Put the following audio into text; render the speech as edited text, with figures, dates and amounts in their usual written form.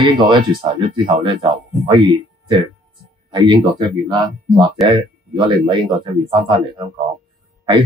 英國 register 咗之後咧，就可以即係喺英國執業啦，或者如果你唔喺英國執業，翻嚟香港喺。